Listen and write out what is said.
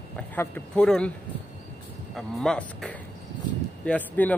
I have to put on a mask. There's been a